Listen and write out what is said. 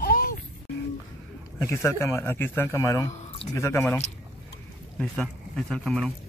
Aquí está el camarón. Aquí está el camarón. Ahí está el camarón.